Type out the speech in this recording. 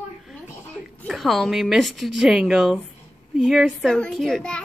Call me Mr. Jangles. You're so cute.